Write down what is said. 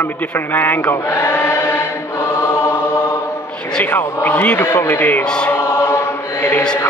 From a different angle. You can see how beautiful it is. It is.